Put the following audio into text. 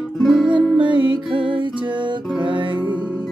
เหมือนไม่เคยเจอใคร